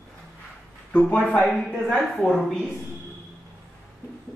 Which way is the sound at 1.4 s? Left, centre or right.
Centre.